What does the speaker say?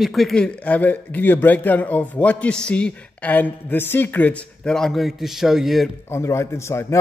Me quickly give you a breakdown of what you see and the secrets that I'm going to show here on the right hand side. Now,